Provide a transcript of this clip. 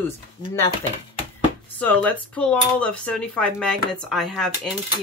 Nothing. So let's pull all of 75 magnets I have in here.